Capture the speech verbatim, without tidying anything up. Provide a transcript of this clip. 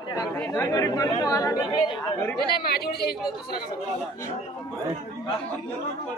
नाही, माझ्याकडे इकडे दुसरा.